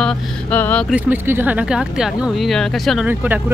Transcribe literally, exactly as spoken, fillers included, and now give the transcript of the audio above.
Christmas की जो है ना क्या तैयारियाँ हुई हैं, कैसे उन्होंने इसको डेकोरेट।